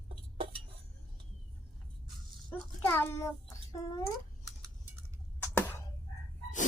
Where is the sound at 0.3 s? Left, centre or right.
Centre.